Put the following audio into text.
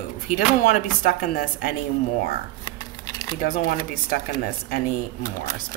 He doesn't want to be stuck in this anymore. He doesn't want to be stuck in this anymore.